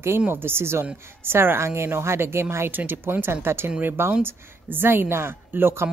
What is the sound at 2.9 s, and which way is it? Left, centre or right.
Speech, right.